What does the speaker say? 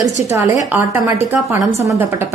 உச்சரிச்சிட்டாலே ஆட்டோமேட்டிக்கா பணம் சம்பந்தப்பட்ட